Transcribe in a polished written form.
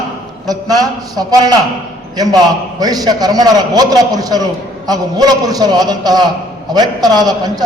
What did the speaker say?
ರತ್ನ, ಸಪರ್ಣ ಎಂಬ ವೈಶ್ಯ ಕರ್ಮಣರ ಗೋತ್ರ ಪುರುಷರು ಹಾಗೂ ಮೂಲ ಪುರುಷರು ಆದಂತಹ ಅವ್ಯಕ್ತರಾದ ಪಂಚ.